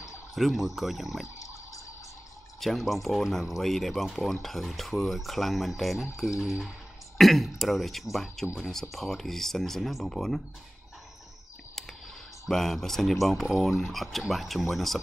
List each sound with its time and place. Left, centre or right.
0.3 s speech: centre
1.2 s a sound: left
2.6 s speech: centre
12.4 s speech: centre